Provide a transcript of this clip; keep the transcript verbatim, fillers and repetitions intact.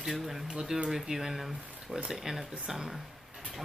Do, and we'll do a review in them towards the end of the summer.